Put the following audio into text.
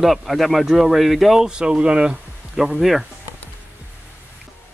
Up, I got my drill ready to go, so we're gonna go from here.